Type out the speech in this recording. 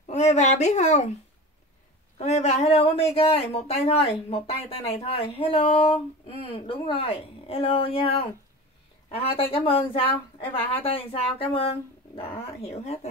Con Eva biết không? Con Eva hello mommy coi, một tay thôi, một tay, tay này thôi. Hello. Ừ, đúng rồi. Hello nha không? À, hai tay cảm ơn sao? Eva hai tay sao? Cảm ơn. Đó, hiểu hết rồi.